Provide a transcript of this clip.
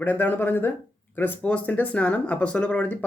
ഇവിടെ എന്താണ് പറഞ്ഞത്? ക്രിസ്പോസിന്റെ സ്നാനം അപ്പസ്തോല പ്രവൃത്തി.